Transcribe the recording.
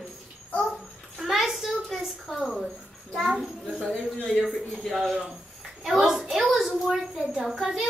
Oh, my soup is cold. That's why you know you have to eat it all along. It was worth it though, 'cause it